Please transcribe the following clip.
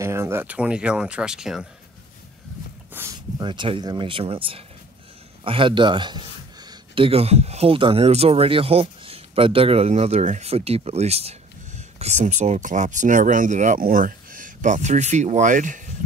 And that 20-gallon trash can. I tell you the measurements. I had to dig a hole down here. It was already a hole, but I dug it another foot deep at least because some soil collapsed. And I rounded it out more, about 3 feet wide.